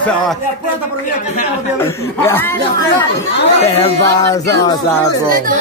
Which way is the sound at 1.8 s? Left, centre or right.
Centre.